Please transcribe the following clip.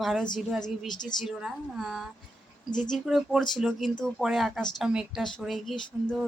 ভালো ছিল, আজকে বৃষ্টি ছিল না, ঝিরঝির করে পড়ছিল, কিন্তু পরে আকাশটা মেঘটা সরে গিয়ে সুন্দর।